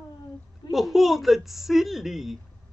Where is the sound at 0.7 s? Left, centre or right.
Centre.